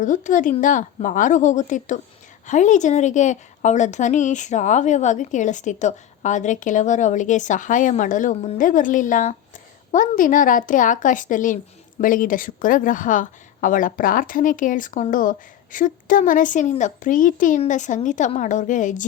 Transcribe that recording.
ಮೃದುತ್ವದಿಂದ ಮಾರು ಹೋಗುತ್ತಿತ್ತು. ಹಳ್ಳಿ ಜನರಿಗೆ ಅವಳ ಧ್ವನಿ ಶ್ರಾವ್ಯವಾಗಿ ಕೇಳಿಸ್ತಿತ್ತು. ಆದರೆ ಕೆಲವರು ಅವಳಿಗೆ ಸಹಾಯ ಮಾಡಲು ಮುಂದೆ ಬರಲಿಲ್ಲ. ಒಂದಿನ ರಾತ್ರಿ ಆಕಾಶದಲ್ಲಿ ಬೆಳಗಿದ ಶುಕ್ರಗ್ರಹ ಅವಳ ಪ್ರಾರ್ಥನೆ ಕೇಳಿಸ್ಕೊಂಡು ಶುದ್ಧ ಮನಸ್ಸಿನಿಂದ ಪ್ರೀತಿಯಿಂದ ಸಂಗೀತ ಮಾಡೋರಿಗೆ.